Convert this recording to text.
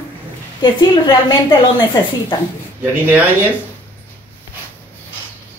Que sí realmente lo necesitan. Jeanine Áñez.